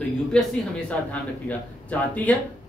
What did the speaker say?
तो यूपीएससी हमेशा ध्यान रखिएगा चाहती है।